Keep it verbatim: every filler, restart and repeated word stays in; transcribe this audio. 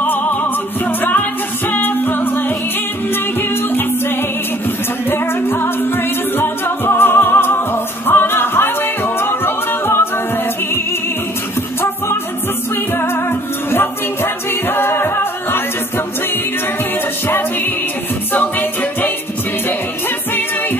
Drive your Chevrolet in the U S A, America's greatest land of all. On a highway or a road along a levee, performance is sweeter, nothing can beat her. Life is completer in a Chevy. So make your date today to see the